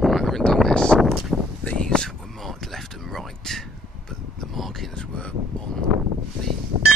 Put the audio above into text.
Right, having done this, these were marked left and right, but the markings were on the